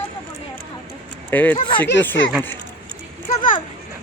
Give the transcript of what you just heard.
Evet, çiçekleri sulayalım hadi. Tamam.